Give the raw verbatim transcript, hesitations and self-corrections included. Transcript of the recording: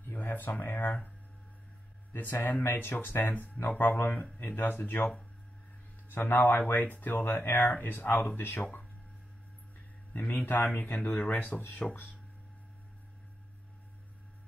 You have some air. It's a handmade shock stand, no problem, it does the job. So now I wait till the air is out of the shock. In the meantime, you can do the rest of the shocks.